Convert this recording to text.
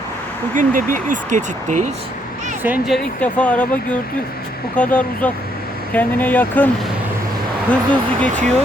Bugün de bir üst geçitteyiz. Sencer ilk defa araba gördü. Bu kadar uzak, kendine yakın, hızlı hızlı geçiyor.